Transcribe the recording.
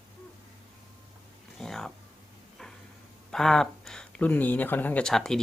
นี่นะครับ ภาพรุ่นนี้เนี่ยค่อนข้างจะชัดทีเดียว